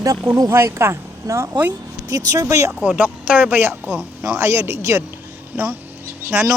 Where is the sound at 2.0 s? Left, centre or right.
Right.